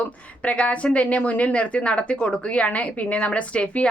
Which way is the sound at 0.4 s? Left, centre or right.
Left.